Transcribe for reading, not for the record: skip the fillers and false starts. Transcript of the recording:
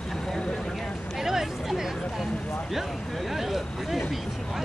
I know, I was just gonna ask that. Yeah.